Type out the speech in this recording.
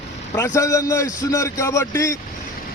ప్రసాదంగా ఇస్తున్నారు కాబట్టి.